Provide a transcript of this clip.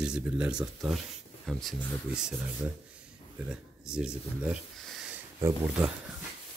Zirzibillər, zatlar, həmçinin də bu hissələrdə belə zirzibillər və burada.